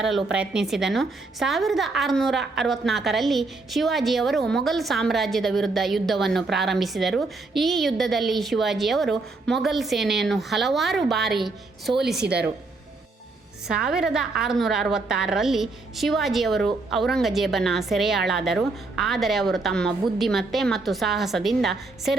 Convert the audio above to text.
ತರಲು ಪ್ರಯತ್ನಿಸಿದನು. 1664ರಲ್ಲಿ ಶಿವಾಜಿಯವರು ಮೊಘಲ್ ಸಾಮ್ರಾಜ್ಯದ ವಿರುದ್ಧ ಯುದ್ಧವನ್ನು ಪ್ರಾರಂಭಿಸಿದರು. ಈ ಯುದ್ಧದಲ್ಲಿ ಶಿವಾಜಿಯವರು ಮೊಘಲ್ ಸೇನೆಯನ್ನು ಹಲವಾರು ಬಾರಿ ಸೋಲಿಸಿದರು. 1666ರಲ್ಲಿ ಶಿವಾಜಿಯವರು ಔರಂಗಜೇಬನ ಸೆರೆಯಾಳಾದರು. ಆದರೆ ಅವರು ತಮ್ಮ ಬುದ್ಧಿಮತ್ತೆ ಮತ್ತು ಸಾಹಸದಿಂದ ಸೆರೆ.